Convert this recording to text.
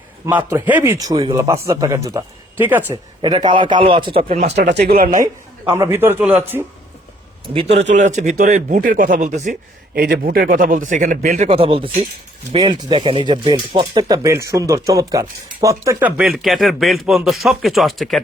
মাত্র। হেভি শু এগুলো, 5000 টাকার জুতা, ঠিক আছে? এটা কালার কালো আছে, চকলেট মাস্টার্ড আছে, এগুলো আর নাই। আমরা ভিতরে চলে যাচ্ছি, ভিতরে চলে যাচ্ছি। ভিতরে বুটের কথা বলতেছি, এই যে বুটের কথা বলতেছি, এখানে বেল্টের কথা বলতেছি। বেল্ট দেখেন, এই যে বেল্ট, প্রত্যেকটা বেল্ট সুন্দর চমৎকার, প্রত্যেকটা বেল্ট, ক্যাটের বেল্ট পর্যন্ত সবকিছু আসছে। ক্যাট।